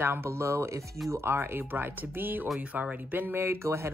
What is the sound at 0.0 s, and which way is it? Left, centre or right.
Speech, right.